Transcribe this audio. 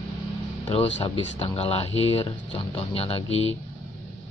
Terus habis tanggal lahir, contohnya lagi.